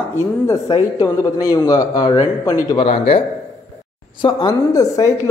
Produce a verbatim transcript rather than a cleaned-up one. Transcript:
இந்த சைட்டை வந்து பார்த்திங்கன்னா இவங்க ரன் பண்ணிட்டு வராங்க. ஸோ அந்த சைட்டில்.